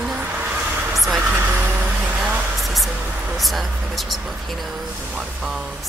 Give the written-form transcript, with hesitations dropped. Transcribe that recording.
So I can go hang out, see some cool stuff. I guess there's some volcanoes and waterfalls.